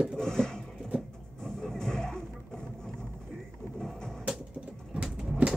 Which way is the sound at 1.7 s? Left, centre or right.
Centre.